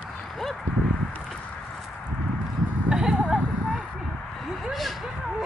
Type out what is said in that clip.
Look. I don't recognize you. You do look different.